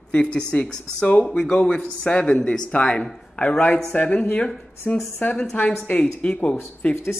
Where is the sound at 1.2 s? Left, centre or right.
Centre.